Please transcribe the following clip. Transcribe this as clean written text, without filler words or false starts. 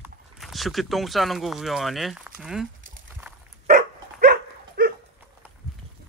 슈키 똥 싸는 거 구경하니? 응?